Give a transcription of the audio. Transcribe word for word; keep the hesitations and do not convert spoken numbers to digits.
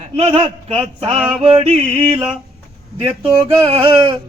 न धक्का चावडीला देतो ग.